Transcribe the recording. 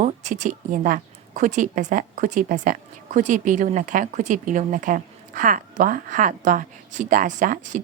ချစ်ချစ်ရင်သားခုချိပါးစပ်ခုချိပါးစပ်ခုချိပြီးလို့နှုတ်ခမ်းခုချိပြီးလို့နှုတ်ခမ်းဟသွားဟသွားရှိတာရှာရှိ။